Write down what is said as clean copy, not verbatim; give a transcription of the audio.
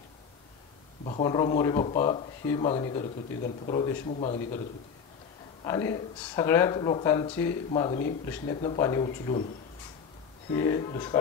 भगवानराव मोरे बाप्पा हे मागणी करत होते, गणपतराव देशमुख मागणी करत होते आणि सगळ्याच लोकांची मागणी कृष्णेतनं पाणी उचलून हे दुष्काळ.